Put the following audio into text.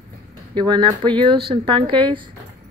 You want apple juice and pancakes?